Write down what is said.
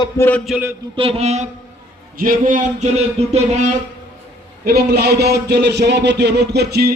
পুর অঞ্চলের দুটো ভাগ, জেমু অঞ্চলের দুটো ভাগ এবং লাউদা অঞ্চলের সভাপতি অনুরোধ করছি।